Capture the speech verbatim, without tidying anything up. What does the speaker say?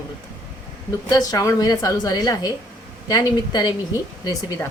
नुकताच श्रावण महिना चालू झालेला आहे, त्यानिमित्ताने मी ही रेसिपी दाखवते.